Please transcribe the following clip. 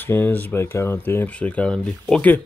15 bay 41 plis 42. Ok.